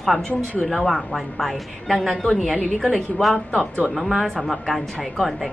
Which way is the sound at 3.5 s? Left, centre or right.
Left.